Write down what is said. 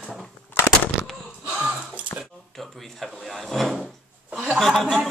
Don't breathe heavily either. I'm